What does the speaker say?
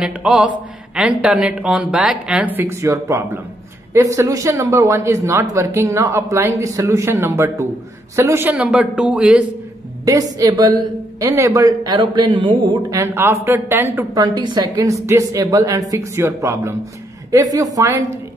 It off and turn it on back and fix your problem. If solution number 1 is not working, now applying the solution number 2. Solution number 2 is disable, enable aeroplane mode, and after 10 to 20 seconds disable and fix your problem. If you find